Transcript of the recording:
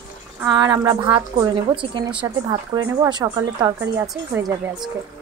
আর আমরা ভাত করে নেব, চিকেনের সাথে ভাত করে নেব, আর সকালের তরকারি আছে, হয়ে যাবে আজকে।